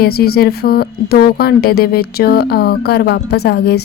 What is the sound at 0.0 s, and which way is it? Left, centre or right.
Speech, left.